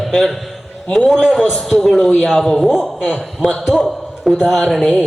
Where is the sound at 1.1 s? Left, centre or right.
Centre.